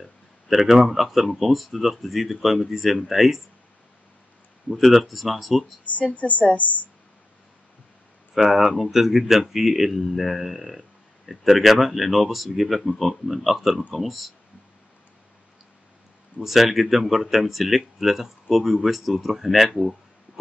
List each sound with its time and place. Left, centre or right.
0.0 s a man's voice: centre
4.7 s a man's voice: centre
6.1 s a woman's voice: left
8.4 s a man's voice: centre
16.3 s a man's voice: centre